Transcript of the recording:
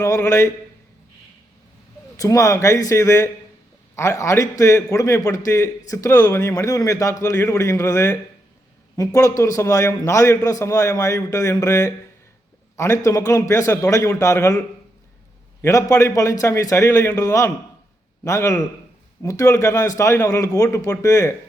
அவர்களை சும்மா கைது செய்து அடித்து கொடுமைப்படுத்தி சித்திரவதை பண்ணி மனித உரிமை தாக்குதல் ஈடுபடுகின்றது. முக்குலத்தோர் சமுதாயம் நாதியற்ற சமுதாயமாகிவிட்டது என்று அனைத்து மக்களும் பேச தொடங்கிவிட்டார்கள். எடப்பாடி பழனிசாமி சரியில்லை என்றுதான் நாங்கள் முத்துவேல் கருணாநிதி ஸ்டாலின் அவர்களுக்கு ஓட்டு போட்டு.